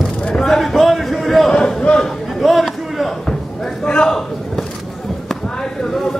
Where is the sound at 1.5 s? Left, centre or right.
Left.